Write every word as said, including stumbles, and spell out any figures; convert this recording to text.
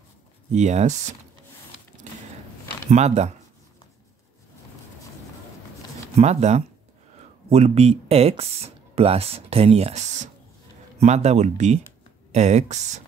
years. Mother. Mother will be X plus ten years. Mother will be X.